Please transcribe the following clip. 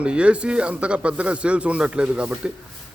AC అంతగా పెద్దగా sales ఉండట్లేదు కాబట్టి.